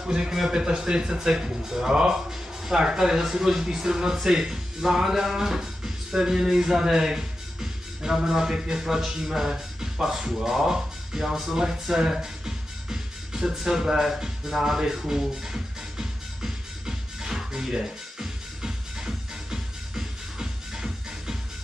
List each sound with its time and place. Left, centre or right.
0.0 s a man's voice: right; by 2.0 s centre
3.0 s speech: centre
8.8 s speech: centre
9.5 s music: centre
10.0 s speech: centre
12.2 s music: centre
13.9 s speech: centre
14.6 s music: centre